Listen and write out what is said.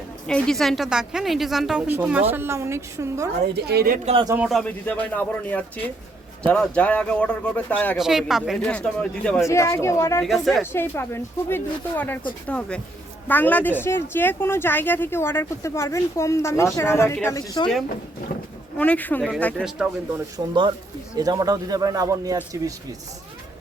এই ডিজাইনটা দেখেন, এই ডিজাইনটাও কিন্তু সুন্দর। মাশাআল্লাহ অনেক সুন্দর। আর এই যে এই রেড কালার জামাটা আমি দিতে পারি না, আবারও নিয়ে যাচ্ছি। যারা যাই আগে অর্ডার করবে তাই আগে পাবে কিন্তু। সেই পাবেন, এই ড্রেসটা আমি দিতে পারি যে আগে অর্ডার ঠিক আছে? করবেন সেই পাবেন। খুবই দ্রুত অর্ডার করতে হবে। বাংলাদেশের যে কোনো জায়গা থেকে অর্ডার করতে পারবেন, কম দামে সেরা মানের কালেকশন, অনেক সুন্দর। দেখেন এই দেখেন। ড্রেসটাও কিন্তু অনেক সুন্দর। এই জামাটাও দিতে পারি না, আবার নিয়ে যাচ্ছি 20 পিস।